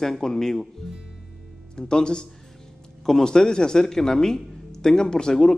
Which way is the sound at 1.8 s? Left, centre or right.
Left.